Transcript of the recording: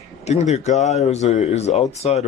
I think the guy is outside.